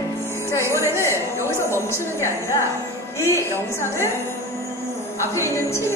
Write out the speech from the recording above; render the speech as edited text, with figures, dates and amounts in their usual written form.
제가 이번에는 여기서 멈추는 게 아니라 이 영상을 앞에 있는 TV.